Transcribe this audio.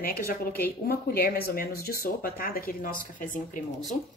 Que eu já coloquei uma colher mais ou menos de sopa, tá? Daquele nosso cafezinho cremoso.